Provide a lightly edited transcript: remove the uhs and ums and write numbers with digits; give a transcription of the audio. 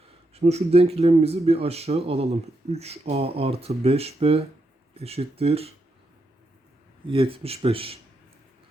Şimdi şu denklemimizi bir aşağı alalım. 3a artı 5b eşittir 75.